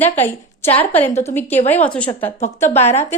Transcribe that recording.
संध्याकाळी 4 पर्यंत तुम्ही केव्हाही वाचू शकतात. फक्त 12 ते